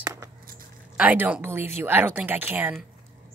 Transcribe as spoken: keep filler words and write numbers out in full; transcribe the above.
I don't believe you. I don't think I can.